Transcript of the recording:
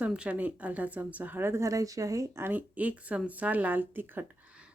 चमच्याने अर्धा चमचा हळद घालायची आहे आणि 1 चमचा लाल तिखट.